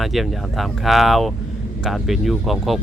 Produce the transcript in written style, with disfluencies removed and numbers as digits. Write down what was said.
เยี่ยมยามถามข่าวการเป็นอยู่ของครอบ